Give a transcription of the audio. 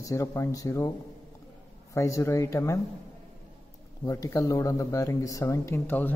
0.0508 mm. Vertical load on the bearing is 17,000.